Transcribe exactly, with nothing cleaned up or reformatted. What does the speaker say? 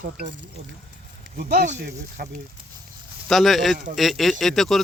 তত দুধ বেশি হবে, খাবে। তাহলে এ- এ- এ- এতে করে।